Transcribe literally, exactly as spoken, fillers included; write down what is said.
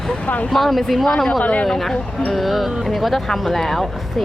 มองเห็นเป็นสีม่วงทั้งหมดเลยนะ เออ อันนี้ก็จะทำหมดแล้ว